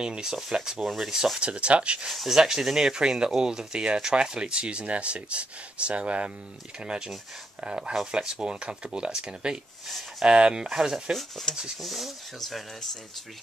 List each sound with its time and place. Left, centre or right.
0.0 s speech: centre
1.4 s speech: right
2.0 s speech: centre
11.5 s speech: centre
11.8 s speech: centre